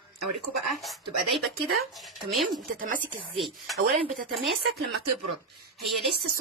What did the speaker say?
اوريكم بقى تبقى دايبه كده، تمام. بتتماسك إزاي؟ اولا بتتماسك لما تبرد، هي لسه.